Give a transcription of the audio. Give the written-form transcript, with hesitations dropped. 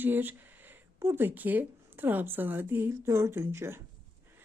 Zincir, buradaki trabzana değil dördüncü.